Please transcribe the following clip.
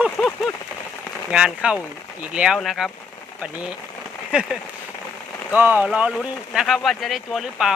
งานเข้าอีกแล้วนะครับวันนี้ ก็รอลุ้นนะครับว่าจะได้ตัวหรือเปล่า